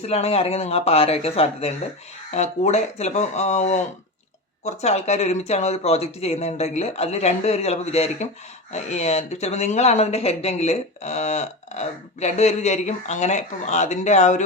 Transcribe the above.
ഓഫീസിലാണെങ്കിൽ ആരെങ്കിലും നിങ്ങളെ പാര വയ്ക്കാൻ സാധ്യതയുണ്ട്. കൂടെ ചിലപ്പം കുറച്ച് ആൾക്കാർ ഒരുമിച്ചാണ് ഒരു പ്രോജക്റ്റ് ചെയ്യുന്നുണ്ടെങ്കിൽ അതിൽ രണ്ടുപേർ ചിലപ്പോൾ വിചാരിക്കും, ചിലപ്പോൾ നിങ്ങളാണ് അതിന്റെ ഹെഡെങ്കിൽ രണ്ടുപേർ വിചാരിക്കും അങ്ങനെ ഇപ്പം അതിന്റെ ആ ഒരു.